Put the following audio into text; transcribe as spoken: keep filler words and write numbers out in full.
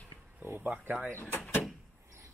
Go back at it.